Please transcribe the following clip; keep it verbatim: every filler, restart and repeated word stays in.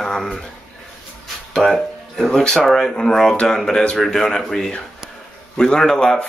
Um, but it looks all right when we're all done, but as we were doing it, we, we learned a lot.